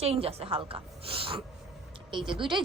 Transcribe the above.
Change আছে হালকা। এই যে দুইটাই।